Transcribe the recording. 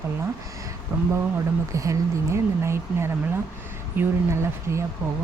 சாப்பிட்லாம். ரொம்பவும் உடம்புக்கு ஹெல்திங்க. இந்த நைட் நேரமெல்லாம் யூரின் நல்லா ஃப்ரீயாக போகும்.